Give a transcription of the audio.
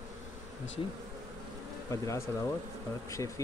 ماشي. وادي العسل اهوت حضراتكم شايفين.